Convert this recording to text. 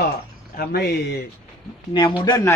ทำให้ แนว modern หน่อย